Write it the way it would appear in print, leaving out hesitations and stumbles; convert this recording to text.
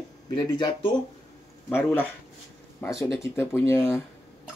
Bila dia jatuh, barulah maksudnya kita punya.